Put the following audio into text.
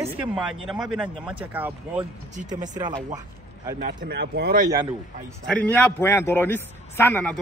Est ce que maa ɲɛnama bɛna ɲama cɛ k'a bɔn ji tɛmɛ sira la wa? Ayi, mais a tɛmɛ a bɔn yɔrɔ ye yan de o. Ayi sa. C'est à dire n'i y'a bɔn yan dɔrɔn, ni san nana dɔrɔn.